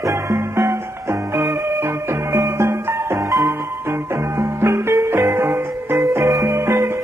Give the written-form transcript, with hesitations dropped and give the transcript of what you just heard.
(no speech)